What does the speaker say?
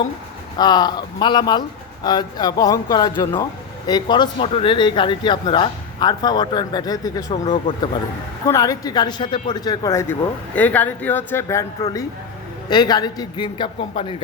মালামাল বহন করার জন্য এই করস মোটরের এই গাড়িটি আপনারা আরফা auto and battery থেকে সংগ্রহ করতে পারেন। এখন আরেকটি গাড়ির সাথে পরিচয় করাই দিব। এই গাড়িটি হচ্ছে ভ্যান ট্রলি। এই গাড়িটি গ্রিন ক্যাপ কোম্পানির।